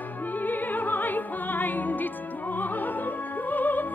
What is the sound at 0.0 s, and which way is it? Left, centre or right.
Music, left.